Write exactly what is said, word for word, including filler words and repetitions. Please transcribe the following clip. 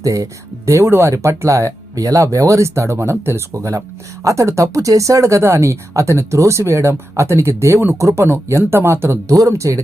దేవుడు వారి పట్ల ఎలా వ్యవహరిస్తాడో మనం తెలుసుకోగలం. అతడు తప్పు చేశాడు కదా అని అతన్ని త్రోసివేయడం అతనికి దేవుని కృపను ఎంత మాత్రం దూరం చేయడం.